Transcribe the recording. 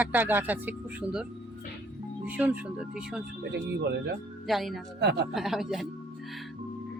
একটা গাছ আছে খুব সুন্দর, ভীষণ সুন্দর, ভীষণ সুন্দর। এটা কি বলে এটা? জানি না দাদা, আমি জানি।